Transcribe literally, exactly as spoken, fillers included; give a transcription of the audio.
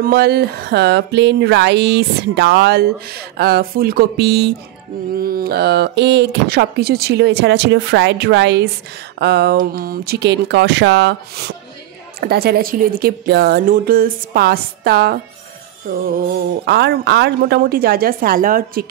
Normal plane rice, ডাল, ফুলকপি, egg সব কিছু ছিল। এছাড়া ছিল fried rice, chicken কষা, তাছাড়া ছিল এদিকে নুডলস, পাস্তা, তো আর আর মোটামুটি যা যা স্যালাড, চিকেন।